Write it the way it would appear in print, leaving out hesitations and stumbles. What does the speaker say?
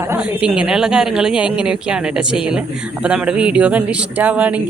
അപ്പം ഇങ്ങനെയുള്ള കാര്യങ്ങൾ ഞാൻ ഇങ്ങനെയൊക്കെയാണ് കേട്ടോ ചെയ്യൽ. അപ്പോൾ നമ്മുടെ വീഡിയോ കണ്ട് ഇഷ്ടമാവുകയാണെങ്കിൽ.